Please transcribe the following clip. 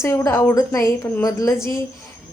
एवढं आवडत नाही, पण मधलं जी.